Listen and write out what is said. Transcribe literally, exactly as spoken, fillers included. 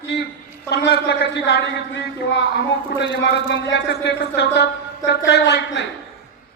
की पन्नास लाखाची गाडी घेतली किंवा अमुक कुठे इमारत बांधली, याचे स्टेटस ठेवतात, त्यात काही वाईट नाही.